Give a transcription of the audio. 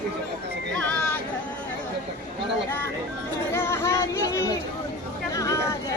Hari.